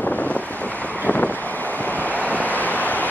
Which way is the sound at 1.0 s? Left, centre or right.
Left.